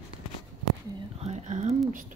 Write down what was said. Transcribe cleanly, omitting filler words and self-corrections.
Here I am, just.